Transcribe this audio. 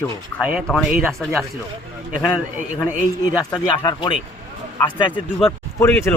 খাইয়ে তখন এই রাস্তা দিয়ে আসছিল। এখানে এই রাস্তা দিয়ে আসার পরে আস্তে আস্তে দুবার পড়ে গেছিলো।